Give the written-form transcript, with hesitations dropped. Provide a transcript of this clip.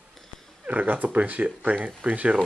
Il ragazzo pensieroso.